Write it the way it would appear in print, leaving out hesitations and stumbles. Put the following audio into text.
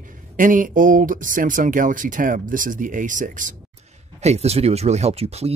Any old Samsung Galaxy Tab, this is the A6. Hey, if this video has really helped you, please